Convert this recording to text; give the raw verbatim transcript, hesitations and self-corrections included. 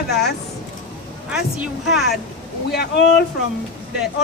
Brothers, as you heard, we are all from the.